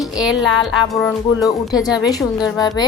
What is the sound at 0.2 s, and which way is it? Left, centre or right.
A woman's voice, centre.